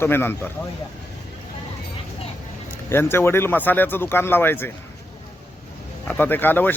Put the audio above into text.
मी नंतर. हो, या. यांचे वडील मसाल्याचं दुकान लावायचे, आता ते कालवश.